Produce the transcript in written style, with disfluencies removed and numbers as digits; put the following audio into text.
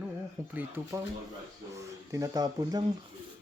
Oh, kumpleto pa. Oh. Tinatapon lang.